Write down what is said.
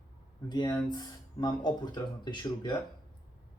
Więc mam opór teraz na tej śrubie.